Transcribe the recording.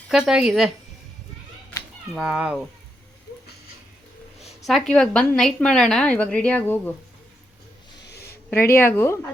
ಸಖತ್ತಾಗಿದೆ. ವಾವ್, ಸಾಕು. ಇವಾಗ ಬಂದು ನೈಟ್ ಮಾಡೋಣ. ಇವಾಗ ರೆಡಿಯಾಗಿ ಹೋಗು, ರೆಡಿಯಾಗು.